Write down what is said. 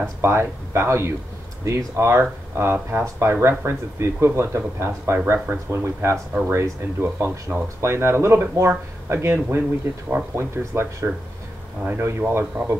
Pass by value. These are passed by reference. It's the equivalent of a pass by reference when we pass arrays into a function. I'll explain that a little bit more again when we get to our pointers lecture. I know you all are probably